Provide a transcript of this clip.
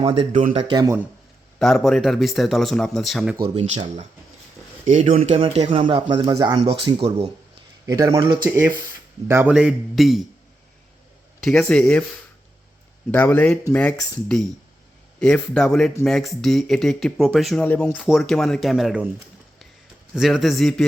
আমাদের ড্রোনটা কেমন, তারপর এটার বিস্তারিত আলোচনা আপনাদের সামনে করবো ইনশাআল্লাহ। এই ড্রোন ক্যামেরাটি এখন আমরা আপনাদের মাঝে আনবক্সিং করব। এটার মডেল হচ্ছে F88D, ঠিক আছে, F88 Max D, F88 Max D। এটি একটি প্রফেশনাল এবং 4K মানের ক্যামেরা ড্রোন, যেটাতে জিপিএস।